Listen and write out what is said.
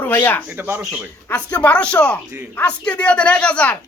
ভাইয়া? এটা 1200 ভাই। আজকে 1200? জি। আজকে দিয়ে দেন 1000।